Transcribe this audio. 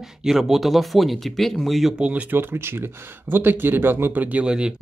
и работала в фоне. Теперь мы ее полностью отключили. Вот такие, ребят, мы проделали.